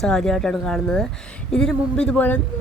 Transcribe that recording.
ആദ്യമായിട്ടാണ് കാണുന്നത്. ഇതിന് മുമ്പ് ഇതുപോലെ.